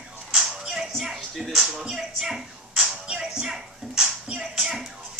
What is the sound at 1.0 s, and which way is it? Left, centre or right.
Music, centre.